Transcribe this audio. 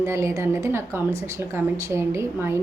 లేదా అన్నది నాకు కామెంట్ సెక్షన్లో కామెంట్ చేయండి. మా